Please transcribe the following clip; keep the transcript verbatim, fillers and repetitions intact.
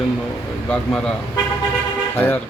জন্য ওই বাগমারা ফায়ার।